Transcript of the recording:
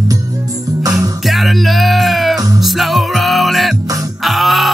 Gotta love slow rolling.